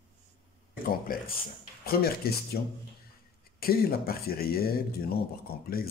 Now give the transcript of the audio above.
Complexe. Première question, quelle est la partie réelle du nombre complexe?